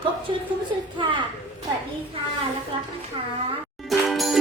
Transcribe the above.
ครบชุดคุ้มชุดค่ะ สวัสดีค่ะ รักๆนะคะ